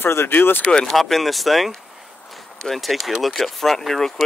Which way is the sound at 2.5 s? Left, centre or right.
Centre.